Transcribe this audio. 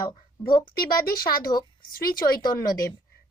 ভক্তিবাদী সাধক শ্রী চৈতন্যদেব।